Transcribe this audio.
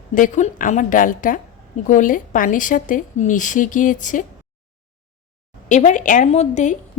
দেখুন, আমার ডালটা গলে পানির সাথে মিশে গিয়েছে। এবার এর মধ্যেই